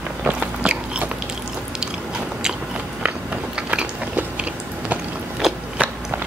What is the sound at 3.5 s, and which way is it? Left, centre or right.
Biting, centre.